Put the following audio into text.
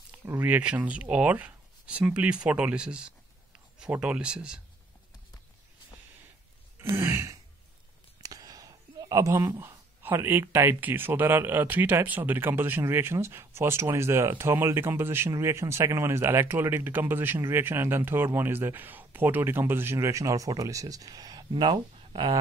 Reactions or simply photolysis. Photolysis. अब हम हर एक type की, so there are three types of the decomposition reactions. First one is the thermal decomposition reaction, second one is the electrolytic decomposition reaction, and then third one is the photo decomposition reaction or photolysis. Now